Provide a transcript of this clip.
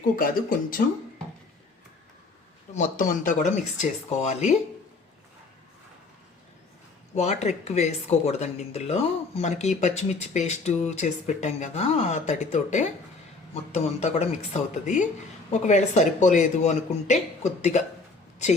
ఎక్కువ కాదు, కొంచెం. మొత్తం అంతా కూడా మిక్స్ చేసుకోవాలి. వాటర్ ఎక్కువ వేసుకోకూడదండి ఇందులో. మనకి పచ్చిమిర్చి పేస్టు చేసి పెట్టాం కదా, ఆ తడితోటే మొత్తం అంతా కూడా మిక్స్ అవుతుంది. ఒకవేళ సరిపోలేదు అనుకుంటే కొద్దిగా.